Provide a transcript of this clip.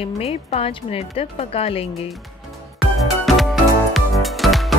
में 5 मिनट तक पका लेंगे।